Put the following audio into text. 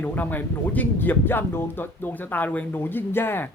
หนูทำไง หนูยิ่งเหยียบย่ำดวงชะตาตัวเองหนูยิ่งแย่